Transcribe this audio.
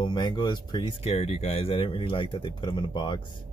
Mango is pretty scared, you guys. I didn't really like that they put him in a box.